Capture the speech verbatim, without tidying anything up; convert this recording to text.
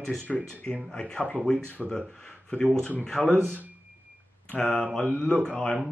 District in a couple of weeks for the for the autumn colours. Um, I look, I'm.